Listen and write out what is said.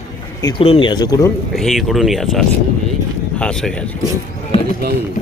इकडून घ्यायचं, कुठून? हे इकडून घ्यायचं असं, हा असं घ्यायचं.